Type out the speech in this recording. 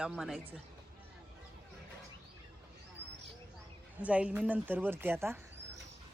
म्हणायचं. जाईल मी नंतर वरती आता.